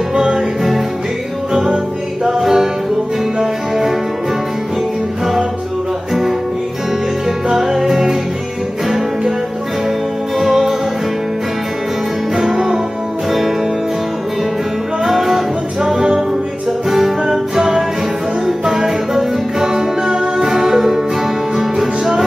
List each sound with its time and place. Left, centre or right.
1.5 s music: centre
7.4 s music: centre
10.4 s music: centre
12.4 s music: centre
15.0 s music: centre
18.7 s music: centre